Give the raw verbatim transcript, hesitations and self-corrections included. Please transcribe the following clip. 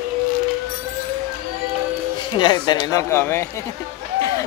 Ya terminó el café.